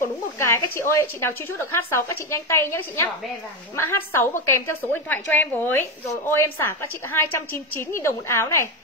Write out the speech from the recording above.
Có đúng một cái các chị ơi, chị nào chưa chốt được H6 các chị nhanh tay nhé các chị nhá. Mã H6 và kèm theo số điện thoại cho em với. Rồi ôi em xả các chị 299.000 đồng một áo này.